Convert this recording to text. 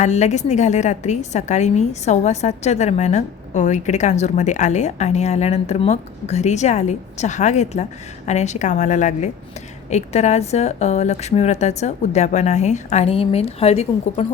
लगेच निघाले रात्री. सकाळी मी 7:15च्या दरम्यान इकडे कांजूरमध्ये आले आणि आल्यानंतर मग घरी जे आले चहा घेतला आणि असे कामाला लागले. एकतर आज लक्ष्मीव्रताचं उद्यापन आहे आणि मेन हळदी कुंकू पण.